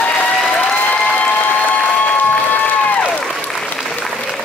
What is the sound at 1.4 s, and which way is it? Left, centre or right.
Applause, left.